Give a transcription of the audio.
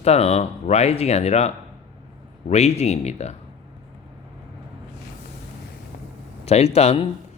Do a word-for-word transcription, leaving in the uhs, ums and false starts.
단어 rising이 아니라 raising입니다. 자, 일단.